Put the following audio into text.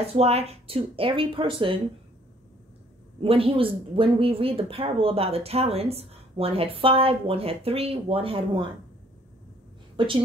That's why to every person, when we read the parable about the talents, one had 5, one had 3, one had 1. But you